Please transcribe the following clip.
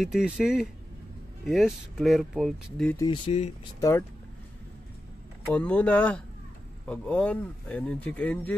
DTC. Yes, clear fault DTC. Start. On muna. Pag on, ayan yung check engine.